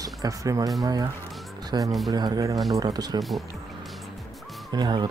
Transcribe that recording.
F55 ya. Saya membeli harga dengan 200.000. Ini harga.